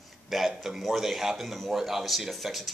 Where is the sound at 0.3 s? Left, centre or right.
Centre.